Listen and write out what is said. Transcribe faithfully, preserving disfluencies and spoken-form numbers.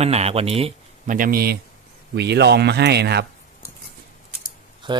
มันหนากว่านี้ มันจะมี หวีรองมาให้นะครับ เค